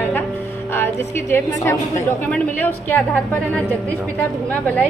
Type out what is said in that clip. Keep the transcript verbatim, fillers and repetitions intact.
था, जिसकी जेब में से हमको कुछ डॉक्यूमेंट मिले, उसके आधार पर है ना जगदीश पिता भीमा बलाई।